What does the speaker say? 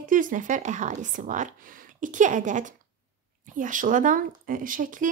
800 nəfər əhalisi var. 2 ədəd yaşıl adam şəkli.